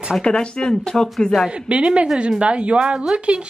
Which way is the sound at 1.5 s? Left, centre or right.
Right.